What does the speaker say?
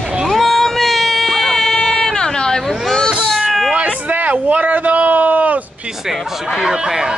Moment on Hollywood Boulevard. What's that? What are those? Pea stains. She peed her pants.